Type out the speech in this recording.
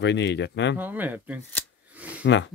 Vagy négyet, nem? Ha, mehetünk. Na.